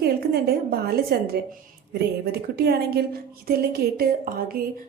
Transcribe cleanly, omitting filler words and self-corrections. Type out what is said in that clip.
കേൾക്കുന്നുണ്ട് ബാലചന്ദ്രൻ. രേവതിക്കുട്ടിയാണെങ്കിൽ ഇതെല്ലാം കേട്ട് ആകെ